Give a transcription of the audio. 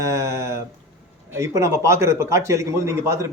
இப்போ நம்ம பார்க்குற இப்போ காட்சி அளிக்கும் போது நீங்கள் பார்த்துருப்பீங்க.